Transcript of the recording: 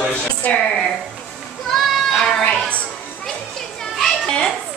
Easter. All right.